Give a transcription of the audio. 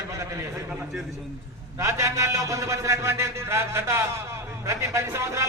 తెలియజేస్తున్నాం. రాజ్యాంగంలో పొందుపరిచినటువంటి గత ప్రతి 10 సంవత్సరాలు.